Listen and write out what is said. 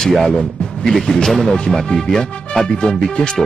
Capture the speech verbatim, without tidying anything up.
Άλλων, τηλεχειριζόμενα οχηματίδια, αντιβομβικές.